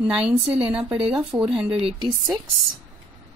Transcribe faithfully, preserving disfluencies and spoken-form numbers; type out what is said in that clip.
Nine से लेना पड़ेगा four hundred eighty six.